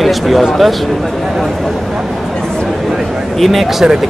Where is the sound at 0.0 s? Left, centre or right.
Centre.